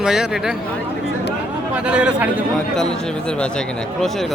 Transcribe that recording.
ভাইয়া এটা 45-এর ভিতরে বেচা কিনা ক্রোশের।